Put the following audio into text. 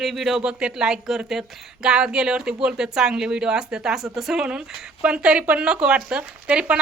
Video बघतात, like करतात, गावात गेल्यावरती बोलतात चांगले व्हिडिओ असतात असं तसं म्हणून, पण तरी पण नको वाटतं तरी पण.